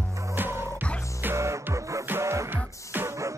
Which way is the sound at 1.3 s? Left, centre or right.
Right.